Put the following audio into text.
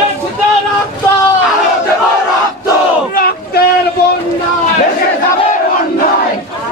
রক্ত, রক্তের বন্যা, ভেসে যাবে অন্যায়।